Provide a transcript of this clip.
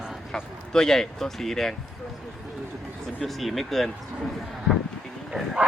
ครับ ตัวใหญ่ตัวสีแดง 0.4 ไม่เกิน ทีนี้